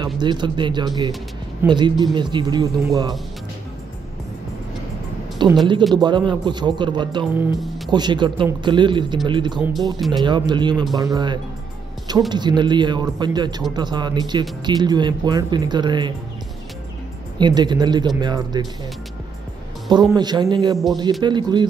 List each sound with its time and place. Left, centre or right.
0.0 s speech: centre
5.4 s a man's voice: centre
7.3 s speech: centre
7.9 s speech: centre
9.9 s speech: centre
10.2 s speech: centre
17.4 s speech: centre
19.9 s speech: centre